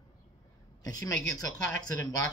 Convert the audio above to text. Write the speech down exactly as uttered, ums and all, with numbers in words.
And she may get into a car accident watching.